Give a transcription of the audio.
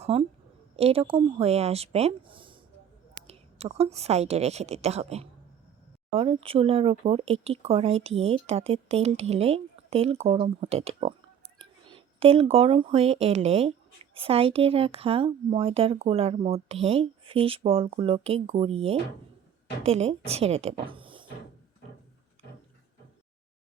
যখন এরকম হয়ে আসবে তখন সাইডে রেখে দিতে হবে। পর চুলার ওপর একটি কড়াই দিয়ে তাতে তেল ঢেলে তেল গরম হতে দেব। তেল গরম হয়ে এলে সাইডে রাখা ময়দার গোলার মধ্যে ফিশ বলগুলোকে গড়িয়ে তেলে ছেড়ে দেব।